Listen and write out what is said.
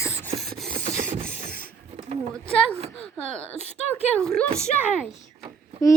О, це штуки грошей.